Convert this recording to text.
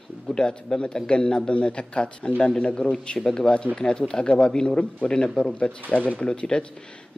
ጉዳት በመጠገንና በመተካት አንዳንድ ነገሮች በግብአት ምክንያት ወጣ ገባ ቢኖርም ወደ ነበሩበት የአገልግሎት ሂደት።